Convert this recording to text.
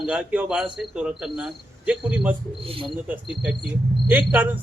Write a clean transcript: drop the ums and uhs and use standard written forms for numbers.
किंवा बाळासाहेब थोरातांना जे कोणी मत म्हणत असतील काय, ठीक आहे. एक कारण.